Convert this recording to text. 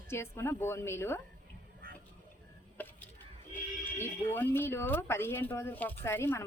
చేసుకున్న బోన్ మీలు. ఈ బోన్ మీలు 15 రోజులకు ఒకసారి మనం.